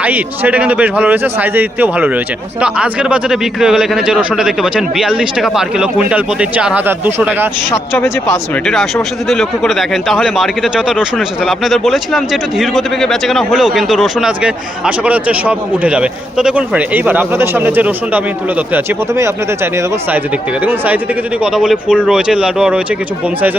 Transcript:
Height সেটা কিন্তু বেশ ভালো রয়েছে, সাইজের দিক থেকেও ভালো রয়েছে। তো আজকের বাজারে বিক্রি হয়ে গেলে এখানে যে রসুনটা দেখতে পাচ্ছেন 42 টাকা per kilo, quintal প্রতি 4200 টাকা। 7টা বেজে 5 মিনিটের আশেপাশে যদি লক্ষ্য করে দেখেন তাহলে মার্কেটে যত রসুন এসেছিল, আপনাদের বলেছিলাম যে একটু ধীর গতিবেগে বেচাকেনা হলেও কিন্তু রসুন আজকে আশা করা যাচ্ছে সব উঠে যাবে। তো দেখুন ফ্রেন্ড, এইবার আপনাদের সামনে যে রসুনটা আমি তুলে ধরতে যাচ্ছি, প্রথমেই আপনাদের জানিয়ে দেবো সাইজের দিক থেকে। দেখুন সাইজের দিকে যদি কথা বলি, ফুল রয়েছে, লাডুয়া রয়েছে, কিছু বোম সাইজ।